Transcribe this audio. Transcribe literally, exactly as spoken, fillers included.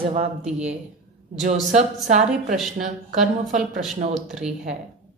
जवाब दिए, जो सब सारे प्रश्न कर्मफल प्रश्न उत्तरी है।